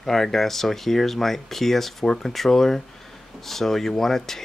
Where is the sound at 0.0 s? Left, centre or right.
Centre.